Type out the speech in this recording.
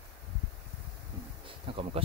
うん。なんか昔